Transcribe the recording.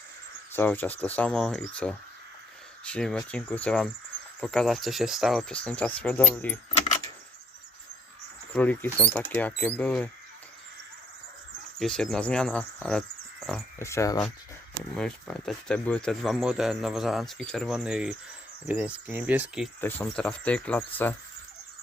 Cały czas to samo i co? W dzisiejszym odcinku chcę wam pokazać, co się stało przez ten czas w hodowli. Króliki są takie, jakie były. Jest jedna zmiana, ale o, jeszcze wam, jak możesz pamiętać, tutaj były te dwa młode, nowozelandzki czerwony i wiedeński niebieski. Tutaj są teraz w tej klatce.